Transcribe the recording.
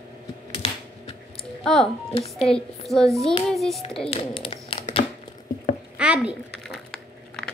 Ó, florzinhas e estrelinhas. Abre.